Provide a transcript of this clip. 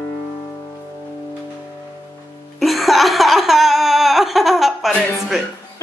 Parece, velho.